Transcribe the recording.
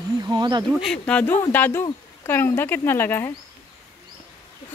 हाँ दादू दादू दादू, करौंदा कितना लगा है?